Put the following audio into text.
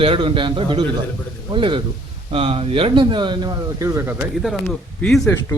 2 ಗಂಟೆ ಅಂತ ಬಿಡುವುದಿಲ್ಲ. ಒಳ್ಳೆಯದು. ಎರಡನೇ ನೀವು ಕೇಳಬೇಕಾದ್ರೆ ಇದರ ಒಂದು ಫೀಸ್ ಎಷ್ಟು?